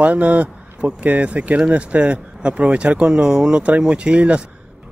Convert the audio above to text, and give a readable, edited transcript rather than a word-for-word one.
Porque se quieren aprovechar cuando uno trae mochilas.